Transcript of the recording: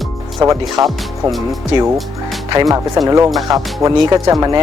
สวัสดีครับ ผมจิ๋วไทยหมากพิษณุโลกนะครับ วันนี้ก็จะมาแนะ